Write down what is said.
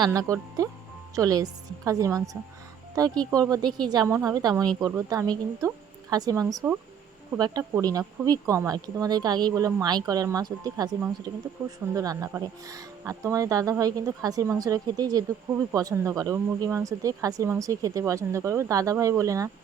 রান্না করতে চলে এসেছি খাসির মাংস। তো কী করবো দেখি, যেমন হবে তেমনই করবো। তো আমি কিন্তু খাসির মাংস খুব একটা করি না, খুবই কম আর কি। তোমাদেরকে আগেই বললাম মাই করে, আর মা সত্যি খাসির মাংসটা কিন্তু খুব সুন্দর রান্না করে। আর তোমাদের দাদাভাই কিন্তু খাসির মাংসটা খেতেই যেহেতু খুবই পছন্দ করে, ও মুরগির মাংস দিয়ে খাসির মাংসই খেতে পছন্দ করে। ও দাদাভাই বলে না।